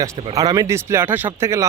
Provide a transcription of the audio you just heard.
আসতে পারে। আর আমি ডিসপ্লে আঠা সব থেকে।